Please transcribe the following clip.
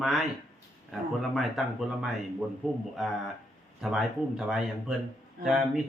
ไม้ ผลไม้ ตั้งผลไม้บนภูมิ ถวายภูมิ ถวายหยังเพิ่น จะมี